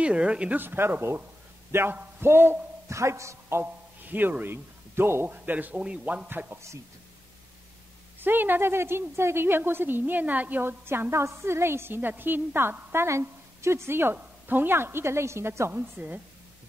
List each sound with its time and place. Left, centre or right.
0.0 s a woman's voice: centre
0.6 s a woman's voice: right
2.9 s a man's voice: right
4.0 s speech: right
5.3 s a man's voice: right
6.2 s a man's voice: right
8.2 s a woman's voice: right